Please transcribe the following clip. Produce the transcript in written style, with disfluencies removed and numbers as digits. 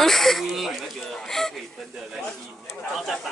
你们觉得好像可以分的来吸引。